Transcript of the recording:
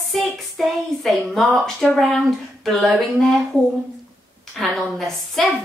6 days they marched around blowing their horn, and on the 7th